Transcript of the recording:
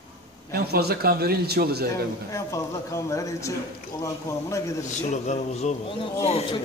En fazla kan veren ilçe olacak galiba. En fazla kan veren ilçe olan konumuna geliriz. Sloganımız o mu? O olsun.